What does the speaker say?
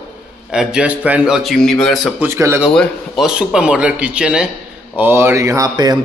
Adjust fan और chimney वगैरह सब कुछ का लगा हुआ है और super modular kitchen है। और यहाँ पे हम।